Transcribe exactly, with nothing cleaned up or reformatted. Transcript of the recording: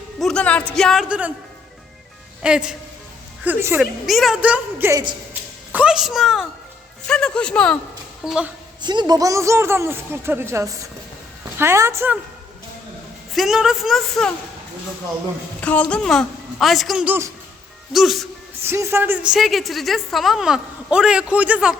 Buradan artık yardırın. Evet. Hı- Şöyle bir adım geç. Koşma. Sen de koşma. Allah. Şimdi babanızı oradan nasıl kurtaracağız? Hayatım. Senin orası nasıl? Burada kaldım. Kaldın mı? Aşkım dur. Dur. Şimdi sana biz bir şey getireceğiz, tamam mı? Oraya koyacağız.